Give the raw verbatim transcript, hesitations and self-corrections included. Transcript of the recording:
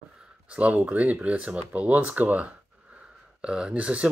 Слава Украине, привет всем от Полонского. Не совсем.